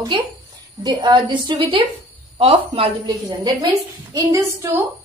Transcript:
Okay, the distributive of multiplication. That means in these two,